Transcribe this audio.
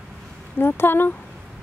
No tunnel.